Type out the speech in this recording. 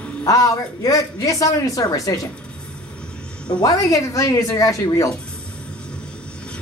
Oh, you just summoned the Cerberus, didn't you? But why would you get the thing is actually real?